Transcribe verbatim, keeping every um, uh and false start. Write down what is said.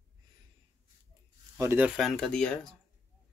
और इधर फ़ैन का दिया है।